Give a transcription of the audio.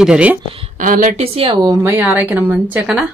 ಇದೆ ರೀ. ಲಟ್ಟಿಸಿ ಅವು ಮೈ ಆರೈಕೆನ ಮುಂಚೆಕನ.